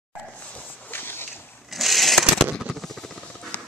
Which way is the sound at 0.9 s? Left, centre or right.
Left.